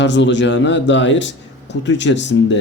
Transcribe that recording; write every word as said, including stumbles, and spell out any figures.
Olacağına dair kutu içerisinde.